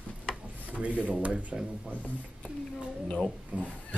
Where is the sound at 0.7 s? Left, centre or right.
Right.